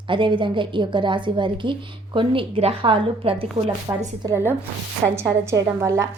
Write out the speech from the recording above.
అదేవిధంగా ఈ యొక్క రాశి వారికి కొన్ని గ్రహాలు ప్రతికూల పరిస్థితులలో సంచారం చేయడం వల్ల.